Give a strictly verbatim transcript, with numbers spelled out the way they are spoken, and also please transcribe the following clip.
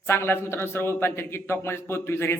चांगलाच मित्रांनो सर्व म्हणतात की टॉपमध्येच पोहतोय. जर हे.